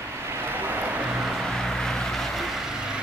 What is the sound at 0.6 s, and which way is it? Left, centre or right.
Vehicle, right.